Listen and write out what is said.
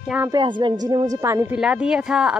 यहाँ पे हस्बैंड जी ने मुझे पानी पिला दिया था।